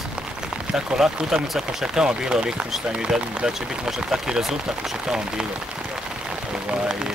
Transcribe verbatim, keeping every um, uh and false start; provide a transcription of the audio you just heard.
Tako laka utakmica kao što je tamo bilo u Lihtenštajnu i da, da će biti možda taki rezultat kao što je tamo bilo. Ovaj,